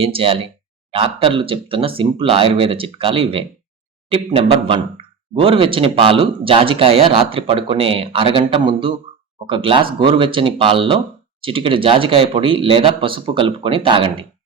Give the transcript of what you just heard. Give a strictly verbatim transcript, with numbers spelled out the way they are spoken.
ఏం చేయాలి? డాక్టర్లు చెప్తున్న సింపుల్ ఆయుర్వేద చిట్కాలు ఇవే. Tip number one, గోరువెచ్చని పాలు, జాజికాయ. రాత్రి పడుకునే అరగంట ముందు ఒక గ్లాస్ గోరువెచ్చని పాలలో చిటికెడు జాజికాయ పొడి లేదా పసుపు కలుపుకొని తాగండి.